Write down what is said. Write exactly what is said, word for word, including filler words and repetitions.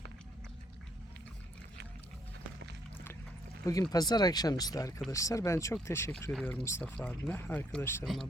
Bugün pazar akşamüstü arkadaşlar. Ben çok teşekkür ediyorum Mustafa abime, arkadaşlarıma.